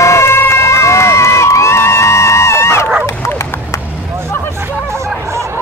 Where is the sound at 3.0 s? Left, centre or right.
Left.